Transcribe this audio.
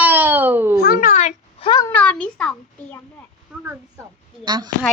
ว ห้องนอนมีสองเตียงด้วย ห้องนอนมีสองเตียง อ่ะใคร